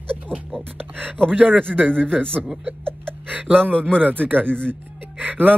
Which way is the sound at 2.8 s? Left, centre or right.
Right.